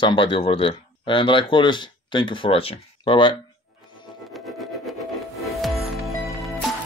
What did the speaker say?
Somebody over there. And like always, thank you for watching. Bye bye.